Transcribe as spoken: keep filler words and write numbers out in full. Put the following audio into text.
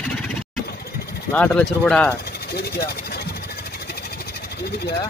நாலரை லட்ச ரூபாடா. எதுக்கா எதுக்கு?